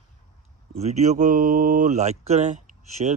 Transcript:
Video को like करें, share.